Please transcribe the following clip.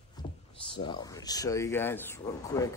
So let me show you guys real quick.